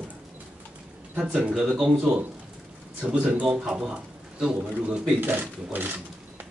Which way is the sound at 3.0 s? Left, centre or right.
Centre.